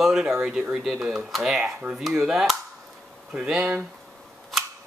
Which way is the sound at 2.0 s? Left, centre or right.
Centre.